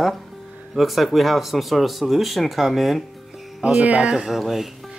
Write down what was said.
Looks like we have some sort of solution come in. How's the back of her leg?